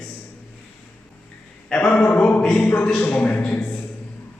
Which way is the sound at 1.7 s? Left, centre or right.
Centre.